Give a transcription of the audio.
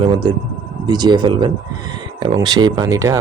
মধ্যে ভিজিয়ে ফেলবেন এবং সেই পানিটা।